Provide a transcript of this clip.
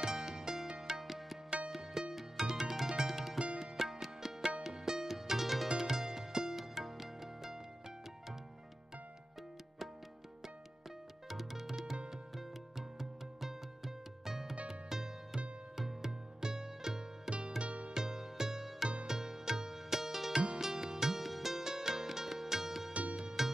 (no speech)